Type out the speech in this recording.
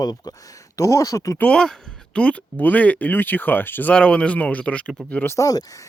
Голубка. Того, що тут були люті хащі. Зараз вони знову вже трошки попідростали.